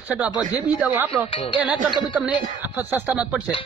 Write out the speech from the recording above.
વાપરો, જે બી દવા વાપરો એના કરતા બી તમને સસ્તામાં પડશે.